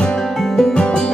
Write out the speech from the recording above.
(no speech)